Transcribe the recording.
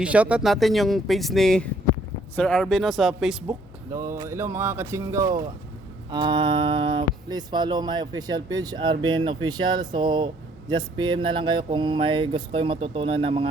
I-shoutout natin yung page ni Sir Arvin, no, sa Facebook. Hello, hello mga kachinggo. Please follow my official page, Arvin Official. So, just PM na lang kayo kung may gusto kayo matutunan ng mga